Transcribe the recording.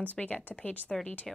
Once we get to page 32.